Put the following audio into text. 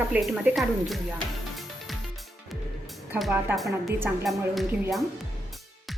प्लेटमध्ये काढून घेऊया. खवा आता आपण अगदी चांगला मळून घेऊया.